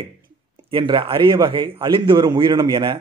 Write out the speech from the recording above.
என்ற அரிய வகை அழிந்து வரும் உயிரினம் என.